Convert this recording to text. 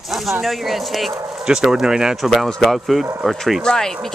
Because you know you're going to take... Just ordinary natural balanced dog food or treats? Right.